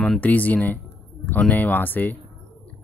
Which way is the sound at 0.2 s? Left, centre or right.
Left.